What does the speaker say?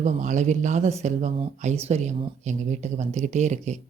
அளவில்லாத செல்வமும் ஐஸ்வர்யமும் எங்கள் வீட்டுக்கு வந்துக்கிட்டே இருக்குது.